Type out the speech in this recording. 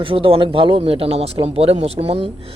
মানসিকতা অনেক ভালো, মেয়েটা নামাজ কালাম পড়ে, মুসলমান।